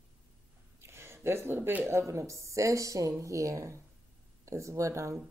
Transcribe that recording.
There's a little bit of an obsession here, is what I'm